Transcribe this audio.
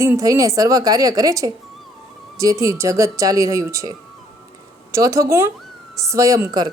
થઈને સર્વ કાર્ય કરે છે, જેથી જગત ચાલી રહ્યું છે. ચોથો ગુણ સ્વયં.